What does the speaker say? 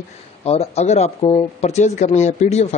और अगर आपको परचेज़ करनी है PDF।